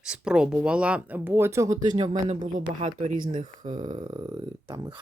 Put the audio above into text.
Спробувала, бо цього тижня в мене було багато різних там і